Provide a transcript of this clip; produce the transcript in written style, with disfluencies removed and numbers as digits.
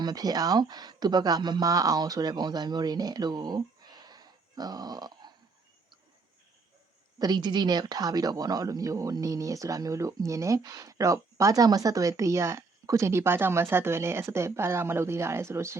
မဖြစ်အောင်သူ့ဘက်ကမမှားအောင်ဆိုတဲ့ပုံစံမျိုးတွေနဲ့အဲ့လိုအာသတိကြီးကြီးနဲ့ထားပြီးတော့ပေါ့နော်အဲ့လိုမျိုးနေနေဆိုတာမျိုးလို့မြင်တယ်အဲ့တော့ဘာကြောင့်မဆက်သွယ်သေးရခုချိန်ထိဘာကြောင့်မဆက်သွယ်လဲအဆက်သွယ်ဘာကြောင့်မလုပ်သေးတာလဲဆိုလို့ရှိ